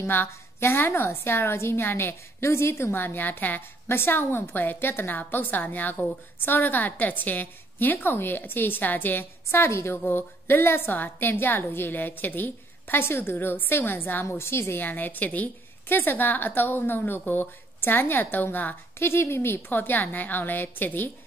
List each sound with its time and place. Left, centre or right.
0.0 s a woman's voice: left